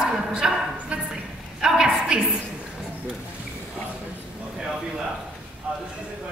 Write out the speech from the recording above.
Push up. Let's see. Oh, yes, please. Okay, I'll be loud. This is a